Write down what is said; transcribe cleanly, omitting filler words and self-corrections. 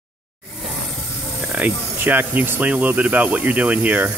All right, Jack, can you explain a little bit about what you're doing here?